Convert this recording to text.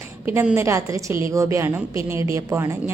പിന്നെ ഇന്ന് രാത്രി ചില്ലി ഗോപിയാണ്, പിന്നെ ഇടിയപ്പമാണ്. ഞാൻ.